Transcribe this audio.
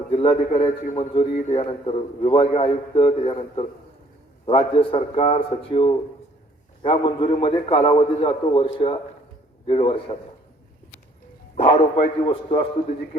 जिल्हाधिकाऱ्याची मंजुरी, त्याच्यानंतर विभागीय आयुक्त, त्याच्यानंतर राज्य सरकार, सचिव, या मंजुरीमध्ये कालावधी जातो वर्ष 1.5 वर्षाचा. 10 रुपयाची वस्तू असतो, त्याची.